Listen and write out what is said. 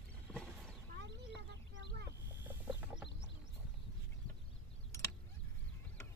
पानी लगाते हुए।